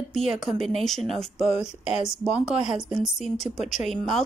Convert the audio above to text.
Be a combination of both, as Bonko has been seen to portray